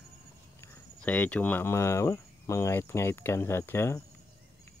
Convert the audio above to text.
Saya cuma mengait-ngaitkan saja.